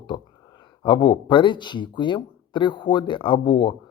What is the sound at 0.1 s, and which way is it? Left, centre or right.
Speech, centre.